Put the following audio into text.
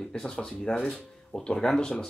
Esas facilidades otorgándoselas.